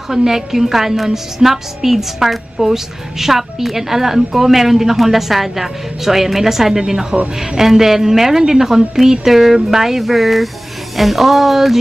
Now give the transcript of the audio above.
Connect yung Canon, Snapseed, Spark Post, Shopee, and alam ko, meron din akong Lazada. So, ayan, may Lazada din ako. And then, meron din akong Twitter, Viber, and all.